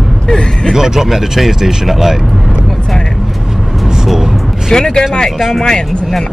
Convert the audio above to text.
You got to drop me at the train station at like... What time? 4. Do you want to go like down my end and then